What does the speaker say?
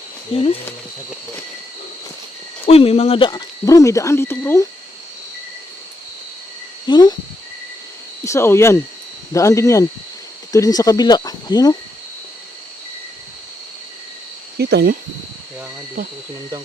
Yan oh. Masasagot, bro. Uy, may mga bro, may daan dito, bro. Yan oh. Isa oh, yan. Daan din yan. Dito din sa kabila. Ayan oh. Kita nyo? Kaya nga dito sinundan.